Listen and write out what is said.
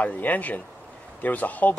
Of the engine, there was a whole